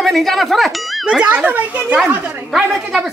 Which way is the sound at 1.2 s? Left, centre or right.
Right.